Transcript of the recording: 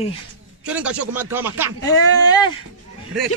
Cholinga chokumagawa makampu.